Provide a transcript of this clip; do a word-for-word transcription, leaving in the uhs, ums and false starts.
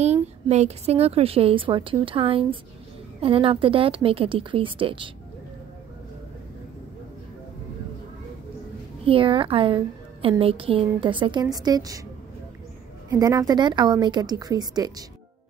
Make single crochets for two times, and then after that make a decrease stitch. Here I am making the second stitch, and then after that I will make a decrease stitch.